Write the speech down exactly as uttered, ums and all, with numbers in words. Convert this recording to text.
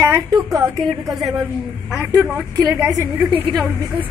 I have to uh, kill it because I was I have to not kill it, guys. I need to take it out because.